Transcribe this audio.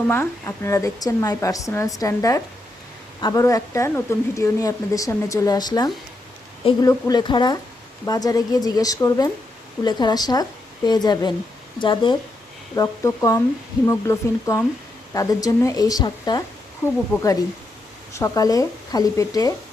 মা, আপনারা দেখছেন my personal standard. আবারও একটা নতুন ভিডিও নিয়ে আপনাদের সামনে চলে আসলাম। এগুলো কুলেখাড়া, বাজারে গিয়ে জিজ্ঞেস করবেন, কুলেখাড়া শাক পেয়ে যাবেন। যাদের রক্ত কম, হিমোগ্লোবিন কম, তাদের জন্য এই শাকটা খুব উপকারী। সকালে খালি পেটে।